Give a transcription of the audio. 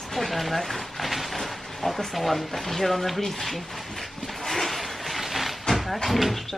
Spodenek. O, te są ładne, takie zielone w listki. Tak, jeszcze.